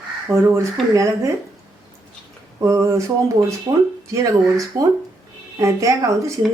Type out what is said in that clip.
ஒரு ஸ்பூன் மிளகு, சோம்பு ஒரு ஸ்பூன், ஜீரகம் ஒரு ஸ்பூன், தேங்காய் வந்து சின்ன.